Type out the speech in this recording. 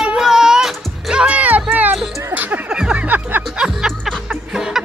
What? Go ahead, Panda.